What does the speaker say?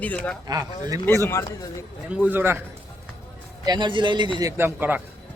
હા, લીંબુ soda, energy લઈ લીધી છે એકદમ કડક.